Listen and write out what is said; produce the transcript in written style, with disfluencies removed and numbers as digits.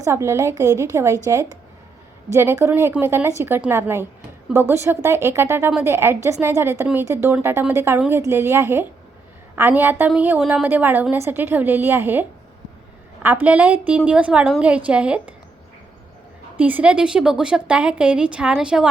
आपल्याला हे कैरी ठेवायचे आहेत, जेणेकरून हे एकमेकांना चिकटणार नाही. बघू शकता, एका ताटामध्ये ॲडजस्ट नाही झाले तर मी इथे दोन ताटामध्ये काढून घेतलेली आहे आणि आता मी हे उन्हामध्ये वाळवण्यासाठी ठेवलेली आहे. आपल्याला हे 3 दिवस वाळवून घ्यायचे आहेत. तिसऱ्या दिवशी बघू शकता, ह्या कैरी छान अशा.